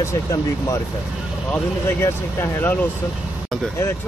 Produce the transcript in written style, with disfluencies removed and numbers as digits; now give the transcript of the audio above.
Gerçekten büyük marifet. Abimize gerçekten helal olsun. Evet.